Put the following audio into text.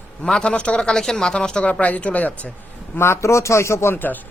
মাথা নষ্ট করা কালেকশন, মাথা নষ্ট করা প্রাইজে চলে যাচ্ছে মাত্র 650।